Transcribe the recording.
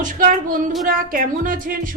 নমস্কার বন্ধুরা, কেমন আছেন?